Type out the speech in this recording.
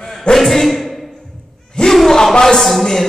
Enti, he who abides in me.